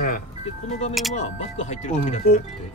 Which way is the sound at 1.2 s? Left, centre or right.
Centre.